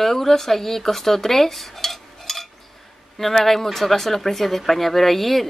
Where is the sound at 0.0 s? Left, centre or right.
Centre.